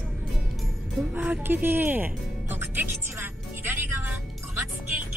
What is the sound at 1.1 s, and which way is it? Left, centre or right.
Speech, right.